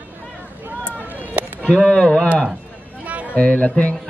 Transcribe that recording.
今日は、ラテン。